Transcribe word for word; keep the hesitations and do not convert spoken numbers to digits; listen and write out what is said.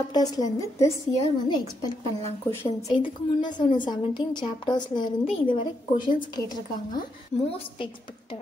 சாப்டர்ஸ்லேருந்து this year வந்து expect பண்ணலாம் questions. இதுக்கு முன்னே சொன்ன செவன்டீன் சாப்டர்ஸ்லேருந்து இதுவரை கொஷின்ஸ் கேட்டிருக்காங்க. Most expected.